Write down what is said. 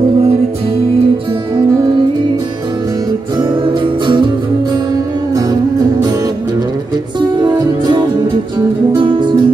Nobody told me that you're only need time to fly. Somebody told me that you want to.